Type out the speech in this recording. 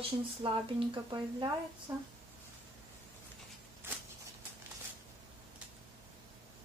Очень слабенько появляется.